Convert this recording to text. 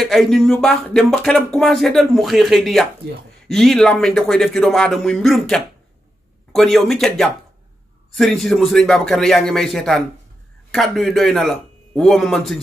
Ay nit ñu baax dem ba xelam commencé dal, mu xëy xëy di yàqu. Yii làmmiñ da koy def ci doomu aadama, muy mbirum cat. Kon yow mi cat jàpp, Sëriñ Cissé mu Sëriñ Babacar ne yaa ngi may seetaan, kàddu yi doy na la, woo ma man sëñ.